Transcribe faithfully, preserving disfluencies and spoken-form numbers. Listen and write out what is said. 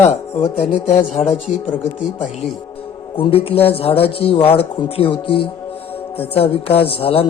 व त्याने त्या झाडाची प्रगती पाहिली. कुंडीतल्या झाडाची वाढ खुंटली होती, त्याचा विकास झाला.